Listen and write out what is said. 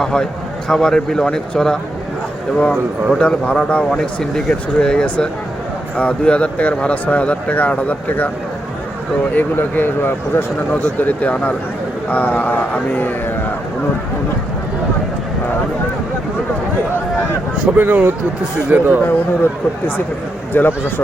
হয়। খাবারের বিল অনেক চড়া এবং হোটেল ভাড়াটাও অনেক সিন্ডিকেট শুরু হয়ে গেছে। 2000 টাকার ভাড়া 6000 টাকা, 8000 টাকা। তো এগুলোকে প্রশাসনের নজরদারিতে আনার আমি সবাই অনুরোধ করতেছি যেন অনুরোধ করতেছি জেলা প্রশাসন।